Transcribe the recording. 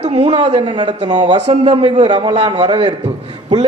மூணாவது என்ன நடத்தணும்? வசந்தமிகு ரமலான் வரவேற்பு.